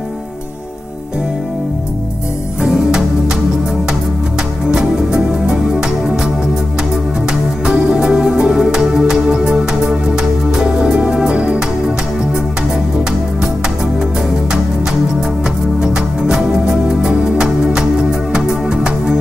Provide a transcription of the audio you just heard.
(no speech)